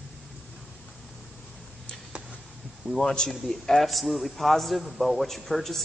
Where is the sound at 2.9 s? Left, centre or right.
Centre.